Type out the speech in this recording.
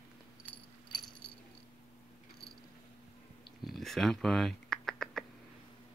Senpai.